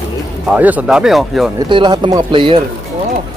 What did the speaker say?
Ayos, ang dami oh. Yun. Ito yung lahat ng mga player. Oo.